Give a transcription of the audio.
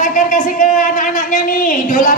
Akan kasih ke anak-anaknya nih, idola.